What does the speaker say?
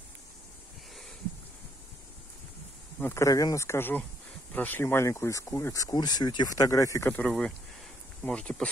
Откровенно скажу, прошли маленькую экскурсию. Те фотографии, которые вы можете посмотреть.